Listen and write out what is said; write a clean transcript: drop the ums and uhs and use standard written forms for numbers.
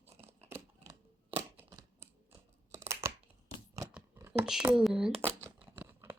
Açıyorum hemen.